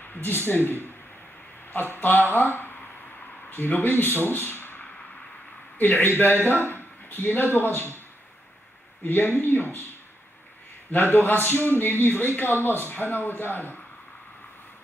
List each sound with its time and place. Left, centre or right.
0.0 s a man's voice: left
9.0 s a man's voice: left